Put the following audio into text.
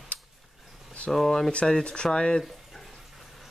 So I'm excited to try it.